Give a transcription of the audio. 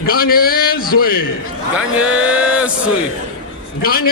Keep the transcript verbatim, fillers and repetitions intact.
Ngangezwe. Ngangezwe.